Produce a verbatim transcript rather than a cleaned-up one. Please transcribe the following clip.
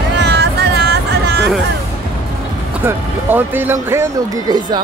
Nasa, nasa, nasa. Onti lang kayo, lugi kayo sa